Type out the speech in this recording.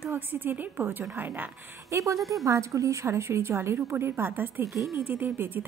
অক্সিজেনের প্রয়োজন হয় না। এই প্রজাতির মাছগুলি সরাসরি জলের উপরের বাতাস থেকেই নিজেদের বেঁচে।